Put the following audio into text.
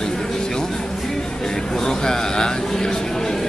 La institución, Cruz Roja ha crecido.